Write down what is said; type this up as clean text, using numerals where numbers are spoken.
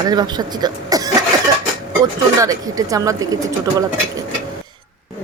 ব্যবসা ছিল, প্রচণ্ড হারে খেটেছে, আমরা দেখেছি ছোটোবেলার থেকে।